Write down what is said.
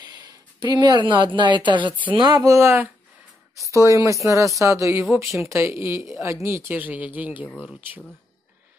Примерно одна и та же цена была, стоимость на рассаду, и, в общем-то, и одни и те же я деньги выручила.